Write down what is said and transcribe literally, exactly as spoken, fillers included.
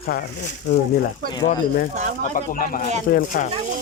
ค่ะ เออ นี่แหละบอสนี่แม่ เอาปลากลุ่มน้ำมา เพื่อนค่ะ